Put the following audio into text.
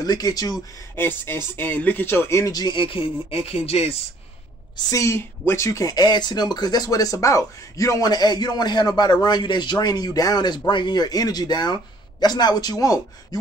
Look at you and look at your energy and can just see what you can add to them, because that's what it's about. You don't want to add, you don't want to have nobody around you that's draining you down, that's bringing your energy down. That's not what you want. You